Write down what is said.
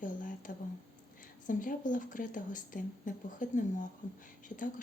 Фіолетового. Земля була вкрита густим, непохитним мохом, що також.